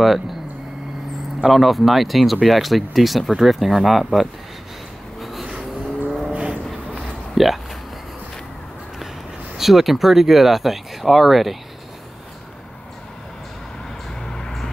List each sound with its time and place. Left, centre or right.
1.4 s speech: centre
5.2 s vehicle: centre
5.5 s vehicle: right
6.3 s a sound: right
7.3 s speech: centre
9.6 s speech: centre
14.2 s vehicle: centre